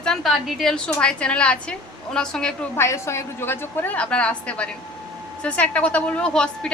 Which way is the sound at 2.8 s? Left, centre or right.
Left.